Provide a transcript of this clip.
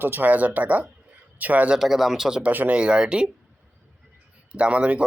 6,000 টাকা। 6,000 টাকা দাম হচ্ছে প্যাশনে এই গাড়িটি। দামাদামি।